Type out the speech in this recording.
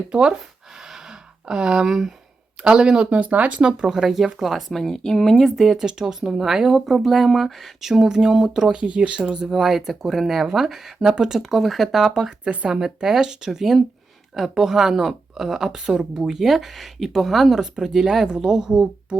Торф. Але він однозначно програє в Класмані. І мені здається, що основна його проблема, чому в ньому трохи гірше розвивається коренева на початкових етапах, це саме те, що він погано абсорбує і погано розподіляє вологу.